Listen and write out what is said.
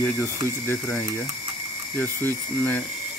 ये जो स्विच देख रहे हैं, ये स्विच में।